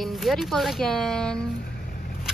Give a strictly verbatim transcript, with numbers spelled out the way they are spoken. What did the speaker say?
Beautiful again.